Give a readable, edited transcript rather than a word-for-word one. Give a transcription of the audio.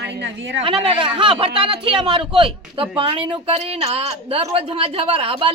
અને અમે હા ભરતા નથી અમારું કોઈ. તો પાણીનું કરીને આ દરરોજ હાજ હવાર આબા.